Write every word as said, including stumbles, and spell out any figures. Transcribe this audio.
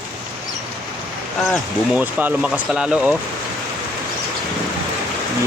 Ah, bumuhos pa, lumakas pa lalo oh.